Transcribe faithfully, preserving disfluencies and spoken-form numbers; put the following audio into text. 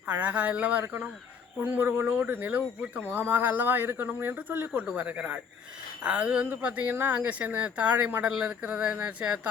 அழகாக அல்லவா இருக்கணும், புன்முறுவலோடு நிலவு பூத்த முகமாக அல்லவா இருக்கணும் என்று சொல்லி கொண்டு வருகிறாள். அது வந்து பார்த்திங்கன்னா அங்கே சென்ன தாழை மடலில் இருக்கிறத.